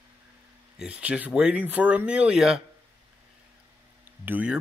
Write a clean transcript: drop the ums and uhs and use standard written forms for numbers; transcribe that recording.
It's just waiting for Amelia. Do your